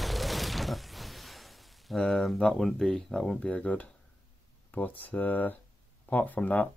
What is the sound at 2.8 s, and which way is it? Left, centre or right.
Speech, centre.